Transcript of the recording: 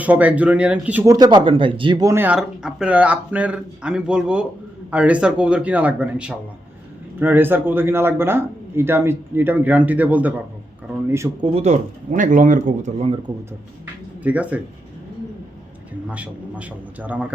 সব একজোড়ে নিয়ে নেন, কিছু করতে পারবেন ভাই জীবনে। আর আপনার আমি বলবো আর রেসার কবুতর কিনা লাগবে না ইনশাল্লাহ। আপনার রেসার কবুতর কিনা লাগবে না, এটা আমি গ্যারান্টি দিয়ে বলতে পারবো, কারণ এইসব কবুতর অনেক লংয়ের কবুতর, লংয়ের কবুতর, ঠিক আছে? মাশাল্লাহ মাশাল্লাহ, যারা আমার।